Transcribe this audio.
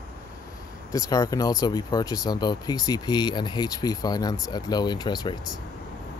This car can also be purchased on both PCP and HP finance at low interest rates.